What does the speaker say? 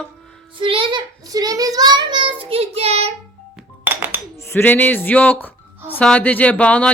Süremiz var mı Squid Game? Süreniz yok. Sadece Banu.